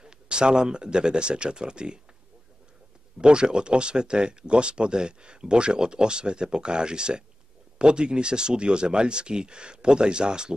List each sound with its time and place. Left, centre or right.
0.0 s speech: right
3.2 s speech: right